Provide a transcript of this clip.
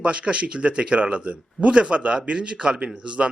Başka şekilde tekrarladı. Bu defa da birinci kalbin hızlandığını